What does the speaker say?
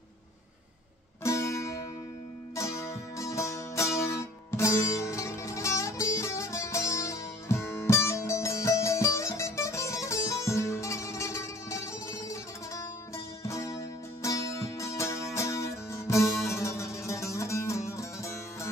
(no speech)